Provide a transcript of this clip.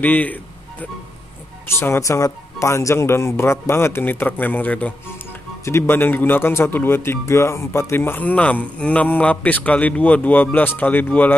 Jadi sangat-sangat panjang dan berat banget ini truk memang itu. Jadi ban yang digunakan 1, 2, 3, 4, 5, 6, 6 lapis kali 2, 12 kali 2.